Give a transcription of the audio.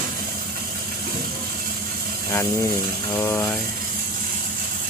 งานนี้นี่โอ้ย